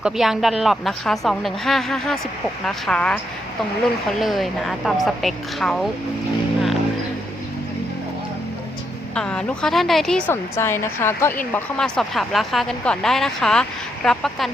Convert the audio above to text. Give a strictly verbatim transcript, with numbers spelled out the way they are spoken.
กับยางดันลอปนะคะ สองหนึ่งห้า ห้าห้า หก นะคะ ตรงรุ่นเขาเลยนะ ตามสเปคเขา อ่า อ่าลูกค้าท่านใดที่สนใจนะคะ ก็ inbox เข้ามาสอบถามราคากันก่อนได้นะคะ รับประกัน